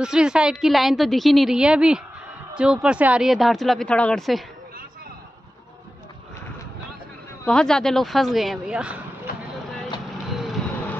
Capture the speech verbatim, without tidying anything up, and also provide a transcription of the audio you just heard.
दूसरी साइड की लाइन तो दिख ही नहीं रही है अभी, जो ऊपर से आ रही है धारचूला पिथौरागढ़ से। बहुत ज़्यादा लोग फंस गए हैं भैया।